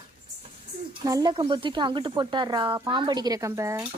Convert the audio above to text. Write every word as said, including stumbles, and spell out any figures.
நல்ல கம்பை தூக்கி அங்கிட்டு போட்டாரா, பாம்பு அடிக்கிற கம்பை.